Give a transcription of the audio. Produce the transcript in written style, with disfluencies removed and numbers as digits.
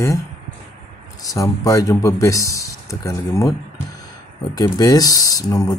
Sampai jumpa base. Tekan lagi mode. Okey, base nombor.